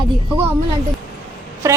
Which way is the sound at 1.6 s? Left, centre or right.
Centre.